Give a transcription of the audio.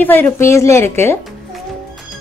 5 ருபீஸில் இருக்குது.